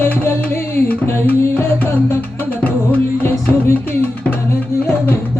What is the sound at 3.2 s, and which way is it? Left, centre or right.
Music, left.